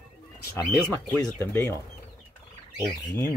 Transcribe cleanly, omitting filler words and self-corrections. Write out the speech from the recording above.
A mesma coisa também, ó. Ovinho.